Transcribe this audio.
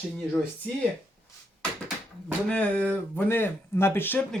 Ніж ось ці. Вони на підшипник.